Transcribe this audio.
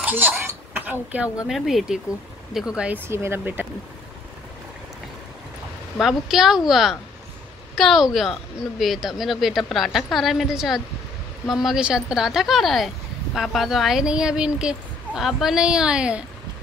और क्या हुआ मेरा बेटे को? देखो गाइस, ये मेरा बेटा। बाबू क्या हुआ, क्या हो गया? मेरा बेटा पराठा खा रहा है मेरे साथ, मम्मा के साथ पराठा खा रहा है। पापा तो आए नहीं है अभी, इनके पापा नहीं आए हैं।